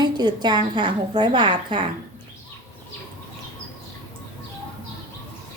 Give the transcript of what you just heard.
ไม่จืดจางค่ะ600 บาทค่ะ